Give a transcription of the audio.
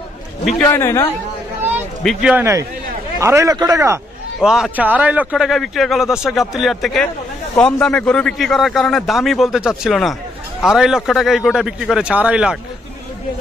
বিক্রি হয় নাই না? বিক্রি হয় নাই। 2.5 লক্ষ টাকা। ও আচ্ছা, 2.5 লক্ষ টাকা বিক্রি হয়ে গেল দর্শক গাবতলী হাট থেকে। কম দামে গরু বিক্রি করার কারণে দামই বলতে চাচ্ছিল না। 2.5 লক্ষ টাকা এই গরুটা বিক্রি করেছে, 2.5 লাখ।